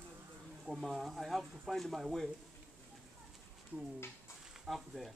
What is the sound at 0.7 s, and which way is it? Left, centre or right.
Speech, centre.